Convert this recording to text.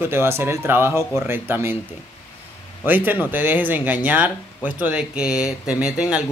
Te va a hacer el trabajo correctamente. ¿Oíste? No te dejes engañar, puesto de que te meten algún